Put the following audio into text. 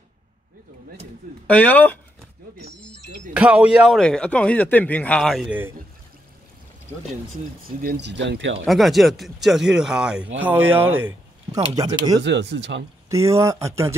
你怎么没显示？哎呦， 9.1、9. 靠腰咧，啊，讲彼个电瓶害咧。 9点是10点几这样跳。啊，讲这彼个害，靠腰咧，敢有这个不是有视窗？对啊，啊，但。